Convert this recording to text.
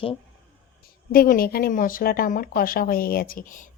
দেখুন, এখানে মশলাটা আমার কষা হয়ে গেছে।